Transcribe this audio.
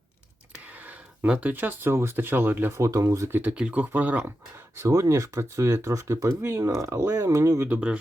На той час цього вистачало для фото, музики та кількох програм. Сьогодні ж працює трошки повільно, але меню відображає.